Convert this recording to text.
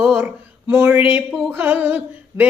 மொழி புகழ்.